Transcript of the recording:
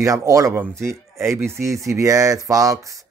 You have all of them, see? ABC, CBS, Fox.